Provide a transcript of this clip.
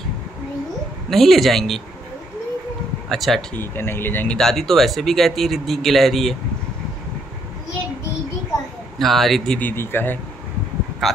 नहीं। नहीं ले जाएंगी? अच्छा ठीक है, नहीं ले जाएंगी। दादी तो वैसे भी कहती है रिद्धि गिलहरी है। ये दीदी का है। हाँ, रिद्धि दीदी का है।